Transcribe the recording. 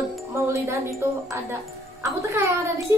Maulidan itu ada, aku tuh kayak ada di situ.